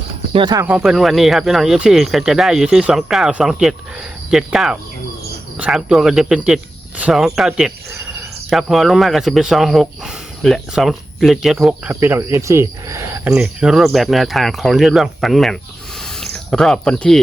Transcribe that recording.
แนวทางของเพิ่นวันนี้ครับพี่น้อง FC ก็จะได้อยู่ที่29 27 79สามตัวก็จะเป็น7297กลับหัวลงมาก็จะเป็น26และ2และ76ครับพี่น้อง FC อันนี้คือรูปแบบแนวทางของเรียกเรื่องฝันแม่น รอบวันที่